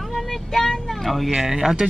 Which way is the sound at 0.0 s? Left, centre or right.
Centre.